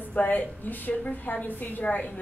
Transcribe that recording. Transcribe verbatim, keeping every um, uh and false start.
But you should have your C G R in your